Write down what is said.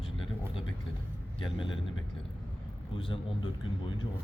Muhacirleri orada bekledi. Gelmelerini bekledi. Bu yüzden 14 gün boyunca orada.